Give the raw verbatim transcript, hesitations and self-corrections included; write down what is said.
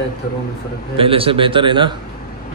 थरों में फ़र्क है। पहले से बेहतर है ना?